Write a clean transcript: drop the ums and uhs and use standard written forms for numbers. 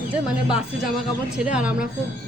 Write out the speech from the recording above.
যে মানে বাসি জামা কাপড় ছেড়ে, আর আমরা খুব।